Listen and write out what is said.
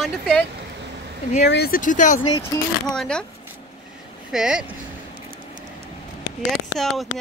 Honda Fit, and here is the 2018 Honda Fit, the XL with